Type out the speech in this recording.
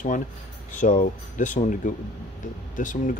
one. So this one would go